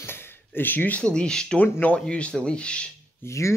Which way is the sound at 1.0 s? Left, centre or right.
Centre.